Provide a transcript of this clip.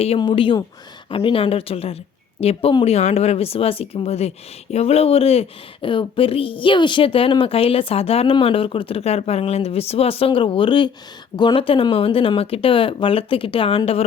செய்ய முடியும் அப்படின்னு ஆண்டவர் சொல்கிறாரு. எப்போ முடியும்? ஆண்டவரை விசுவாசிக்கும் போது. எவ்வளோ ஒரு பெரிய விஷயத்த நம்ம கையில் சாதாரணமாக ஆண்டவர் கொடுத்துருக்காரு பாருங்களேன். இந்த விசுவாசங்கிற ஒரு குணத்தை நம்ம வந்து நம்மக்கிட்ட வளர்த்துக்கிட்டு ஆண்டவர்.